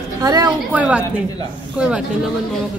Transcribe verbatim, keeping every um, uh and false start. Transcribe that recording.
अरे वो कोई बात नहीं, कोई बात नहीं, नमन मामा को।